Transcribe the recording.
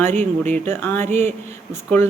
ആര്യയും കൂടിയിട്ട് ആര്യയെ സ്കൂളിൽ.